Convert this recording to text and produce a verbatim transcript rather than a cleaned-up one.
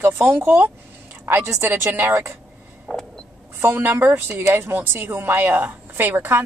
A phone call. I just did a generic phone number so you guys won't see who my uh, favorite contact.